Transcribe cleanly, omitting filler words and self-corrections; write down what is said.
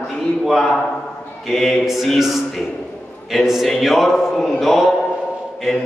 Antigua que existe. El Señor fundó el